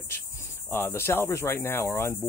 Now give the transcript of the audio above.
The salvors right now are on board.